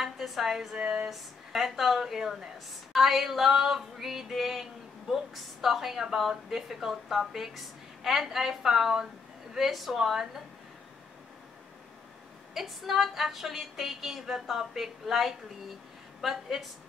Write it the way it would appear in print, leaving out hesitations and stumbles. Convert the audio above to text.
Romanticizes mental illness. I love reading books talking about difficult topics, and I found this one. It's not actually taking the topic lightly, but it's